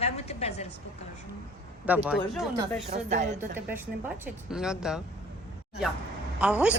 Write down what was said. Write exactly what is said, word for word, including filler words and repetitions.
Давай ми тебе зараз покажемо. Давай. До Тоже у нас тебе ж до, до тебе ж не бачать. Ну да. Я. А ось.